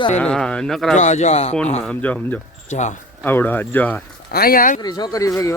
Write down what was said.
હા, નકરા જો, જો, ફોનમાં આમ જો, આમ જો. જા. આવડો આ જો આ. અહીંયા આવી છોકરી ભેગી.